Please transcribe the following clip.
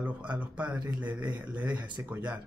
A los padres le deja ese collar.